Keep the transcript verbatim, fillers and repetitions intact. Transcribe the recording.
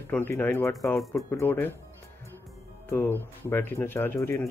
उनतीस वाट का आउटपुट पे लोड है, तो बैटरी ना चार्ज हो रही है।